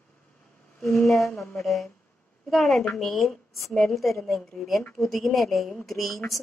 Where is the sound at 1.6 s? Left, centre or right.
Centre.